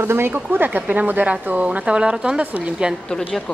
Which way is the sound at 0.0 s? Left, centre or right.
Right.